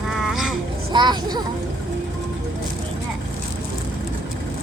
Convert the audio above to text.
ค่ะใช่ค่ะ